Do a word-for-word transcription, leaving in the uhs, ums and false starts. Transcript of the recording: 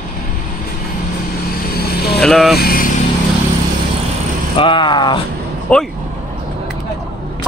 Hello. Ah, oi.